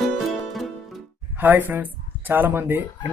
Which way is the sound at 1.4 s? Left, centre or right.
Right.